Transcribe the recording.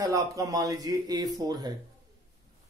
आपका मान लीजिए A4 है।